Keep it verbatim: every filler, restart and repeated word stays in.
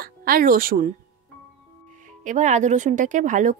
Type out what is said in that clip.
আর রসুন। এবার আদা রসুনটাকে ভালো।